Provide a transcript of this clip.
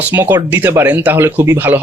অসমোকট দিতে পারেন তাহলে খুবই ভালো।